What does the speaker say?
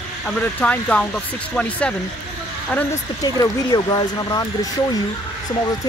And with a time count of 6:27. And in this particular video, guys, I'm going to show you some of the things.